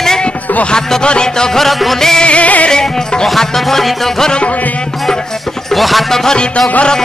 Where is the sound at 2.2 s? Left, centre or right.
Left.